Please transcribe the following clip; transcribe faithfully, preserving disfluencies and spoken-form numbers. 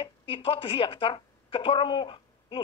И тот вектор, которому, ну,